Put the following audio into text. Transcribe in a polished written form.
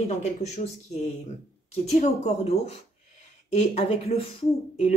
Dans quelque chose qui est tiré au cordeau. Et avec le fou et le